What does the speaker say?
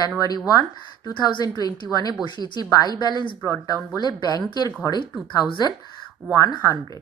January 1, 2021-এ বসিয়েছি by balance brought down বলে ব্যাংকের ঘরে 2100।